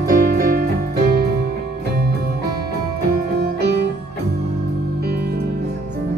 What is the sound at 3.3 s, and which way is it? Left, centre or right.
Music, right.